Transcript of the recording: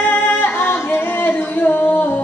あげるよ。